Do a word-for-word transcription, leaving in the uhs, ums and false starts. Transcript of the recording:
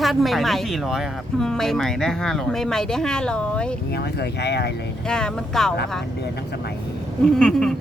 ถ้าใหม่ สี่ร้อยครับ ใหม่ ใหม่ๆได้ห้าร้อย ๆใหม่ๆได้ห้าร้อย นี่ยังไม่เคยใช้อะไรเลยนะ อ่ามันเก่า รับ ค่ะ เงินเดือนทั้งสมัย